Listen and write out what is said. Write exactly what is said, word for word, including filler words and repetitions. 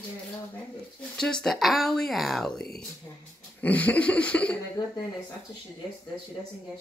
Just the owie owie. And the good thing is after she gets this, she doesn't get.